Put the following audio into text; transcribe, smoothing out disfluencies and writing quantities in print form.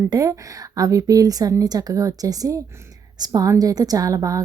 ఉంటే అవి పీల్స్ అన్నీ చక్కగా వచ్చేసి స్పాంజ్ అయితే చాలా బాగా.